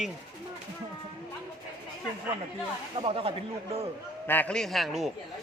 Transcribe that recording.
เข้มข้นนะพี่เราบอกจะข่อยเป็นลูกเด้อ นาเขาเรียกห่างลูก